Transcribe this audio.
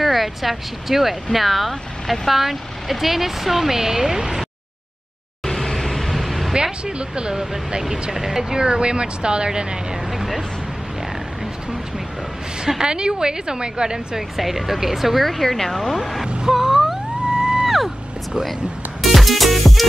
To actually do it. Now, I found a Danish soulmate. We actually look a little bit like each other. But you're way much taller than I am. Like this? Yeah, I have too much makeup. Anyways, oh my god, I'm so excited. Okay, so we're here now. Let's go in.